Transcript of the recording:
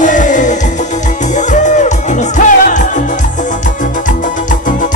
A los Cuevas.